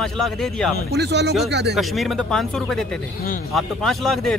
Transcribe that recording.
5 लाख दे दिया आपने। पुलिस वालों को क्या देंगे? कश्मीर में तो 500 रुपए देते थे, आप तो 5 लाख दे।